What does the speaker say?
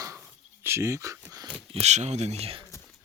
Чик. І ще один є.